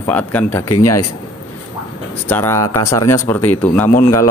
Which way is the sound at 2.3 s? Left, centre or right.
Centre.